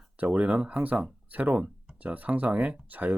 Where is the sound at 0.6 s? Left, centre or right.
Right.